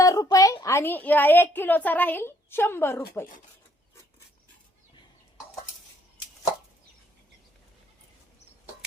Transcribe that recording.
रुपये आणि 1 किलोचा राहील 100 रुपये.